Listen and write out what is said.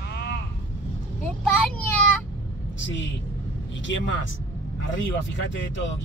España. Sí. ¿Y quién más? Arriba, fíjate de todo.